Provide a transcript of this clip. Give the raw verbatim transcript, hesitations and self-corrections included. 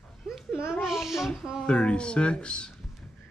Mama come home. thirty-six.